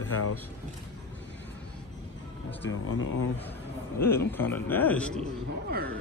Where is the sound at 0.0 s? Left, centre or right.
Left.